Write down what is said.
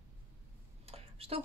Что